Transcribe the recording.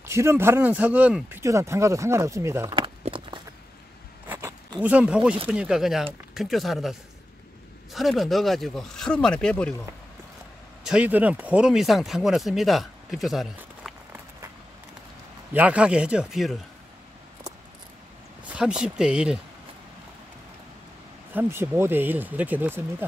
기름 바르는 석은 빅조산 담가도 상관없습니다. 우선 보고 싶으니까 그냥 빅조산에다 서너 병 넣어가지고 하루 만에 빼버리고, 저희들은 보름 이상 담궈 놨습니다. 빅조산을 약하게 해줘. 비율을 30대 1, 35대 1 이렇게 넣습니다.